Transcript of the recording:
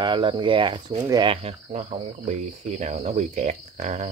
Lên ga xuống ga ha, nó không có bị khi nào nó bị kẹt.